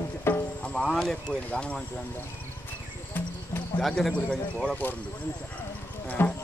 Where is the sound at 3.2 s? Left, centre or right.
Left.